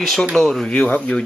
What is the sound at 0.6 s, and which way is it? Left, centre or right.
Speech, centre.